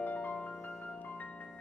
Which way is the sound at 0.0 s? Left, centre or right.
Left.